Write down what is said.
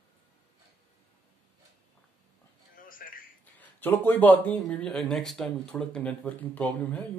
No sir. चलो कोई बात नहीं, may be next time, थोड़ा नेटवर्किंग प्रॉब्लम है।